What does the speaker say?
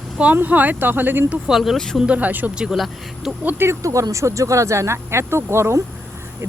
কম হয় তাহলে কিন্তু ফলগুলো সুন্দর হয়, সবজিগুলো। তো অতিরিক্ত গরম সহ্য করা যায় না, এত গরম।